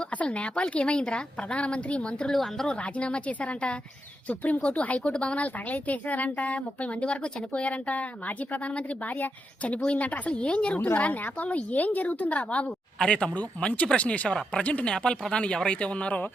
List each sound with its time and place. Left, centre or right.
0.2 s speech: centre
2.3 s speech: centre
2.6 s speech: centre